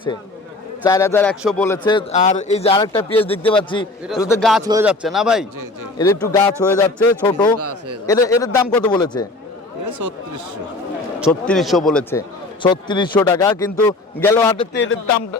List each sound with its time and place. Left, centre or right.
0.9 s a man's voice: centre
7.6 s speech: right
8.0 s a man's voice: centre
9.8 s speech: right
11.2 s a man's voice: centre
14.7 s speech: left